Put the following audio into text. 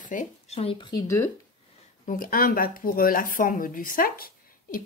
Fait. J'en ai pris deux. Donc un pour la forme du sac. Et